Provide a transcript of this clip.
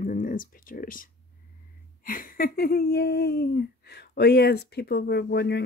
In those pictures. Yay! Oh yes, people were wondering.